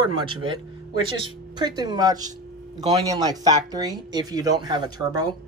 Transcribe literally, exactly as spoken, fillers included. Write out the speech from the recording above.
Much of it, which is pretty much going in like factory if you don't have a turbo.